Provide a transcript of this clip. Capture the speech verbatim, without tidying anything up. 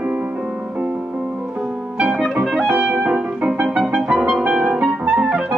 (no speech)